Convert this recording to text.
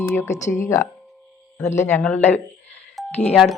ചെയ്യുകയൊക്കെ ചെയ്യുക. അതല്ലേ ഞങ്ങളുടെ. അടുത്ത.